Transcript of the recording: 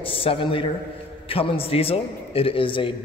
7-liter Cummins diesel. It is a